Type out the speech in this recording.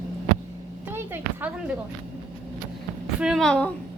쪼이쪼이 4,300원. 불마왕.